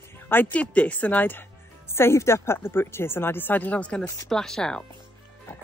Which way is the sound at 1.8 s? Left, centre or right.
Left.